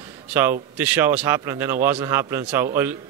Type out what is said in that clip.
So this show was happening, then it wasn't happening. So I